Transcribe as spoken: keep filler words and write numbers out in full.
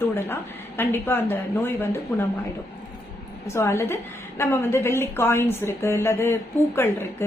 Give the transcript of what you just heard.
விடலாம். கண்டிப்பா அந்த நோய் வந்து குணமாயிடும். ஸோ அல்லது நம்ம வந்து வெள்ளி காயின்ஸ் இருக்கு, அல்லது பூக்கள் இருக்கு.